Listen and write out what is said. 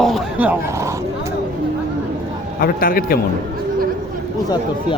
আপনার টার্গেট কেমন? 75।